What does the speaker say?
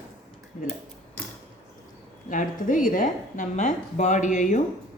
இதில் அடுத்தது இதை நம்ம பாடியையும்.